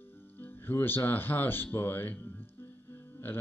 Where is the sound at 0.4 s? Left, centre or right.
Left.